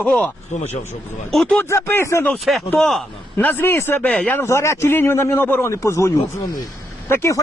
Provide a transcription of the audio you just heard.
Хто почав що обзивати? Отут записано все. Хто? Назви себе, я в гарячу лінію на Міноборони позвоню. Подзвони. Такі.